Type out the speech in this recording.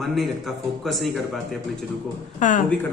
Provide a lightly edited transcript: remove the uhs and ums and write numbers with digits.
मन नहीं लगता, फोकस नहीं कर पाते अपनी चीजों को, वो भी।